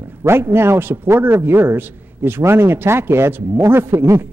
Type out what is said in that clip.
Right now, a supporter of yours is running attack ads morphing.